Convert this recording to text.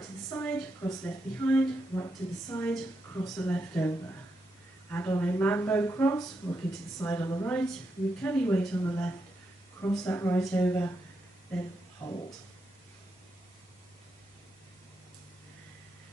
To the side, cross left behind, right to the side, cross the left over. Add on a mambo cross, rocking to the side on the right, recover your weight on the left, cross that right over, then hold.